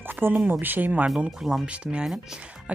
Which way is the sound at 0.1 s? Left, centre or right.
Right.